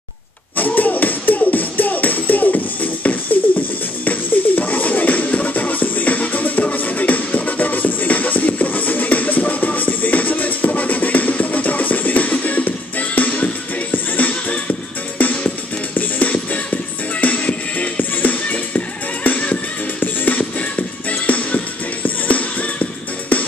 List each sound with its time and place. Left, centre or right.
0.6 s music: left